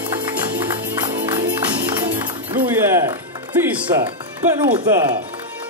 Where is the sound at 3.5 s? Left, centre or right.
Centre.